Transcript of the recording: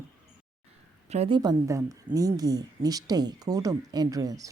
பிரதிபந்தம் நீங்கி நிஷ்டை கூடும் என்று.